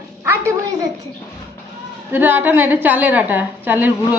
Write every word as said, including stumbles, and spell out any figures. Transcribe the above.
আটা বয়ে যাচ্ছে। এটা আটা না, এটা চালের আটা, চালের গুঁড়ো।